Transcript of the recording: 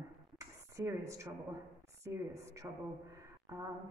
Serious trouble, serious trouble.